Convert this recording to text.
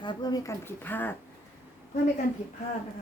เพื่อไม่ให้การผิดพลาด เพื่อไม่ให้การผิดพลาดนะคะ